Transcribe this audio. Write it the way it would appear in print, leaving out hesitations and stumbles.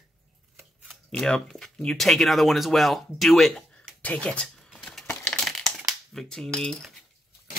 Yep. You take another one as well. Do it. Take it. Victini.